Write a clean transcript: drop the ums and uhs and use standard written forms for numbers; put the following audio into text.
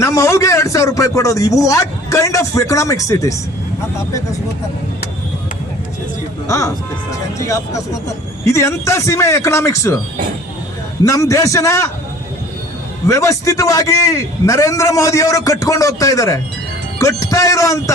ನಮ್ಮ ಅವ್ಗೆ 2000 ರೂಪಾಯಿ ಕೊಡೋದು, ಇವು what kind of economics it is? ಇದು ಎಂತ ಸೀಮೆ ಎಕನಾಮಿಕ್ಸ್? ನಮ್ಮ ದೇಶನ ವ್ಯವಸ್ಥಿತವಾಗಿ ನರೇಂದ್ರ ಮೋದಿ ಅವರು ಕಟ್ಕೊಂಡು ಹೋಗ್ತಾ ಇದ್ದಾರೆ. ಕಟ್ತಾ ಇರುವಂತ.